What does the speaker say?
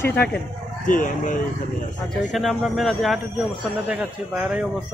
থাকেন? জি, আমরা এখানে আছি। আচ্ছা, এখানে আমরা মেরাদিয়া হাটের যে অবস্থানটা দেখাচ্ছি, বাইরের অবস্থান।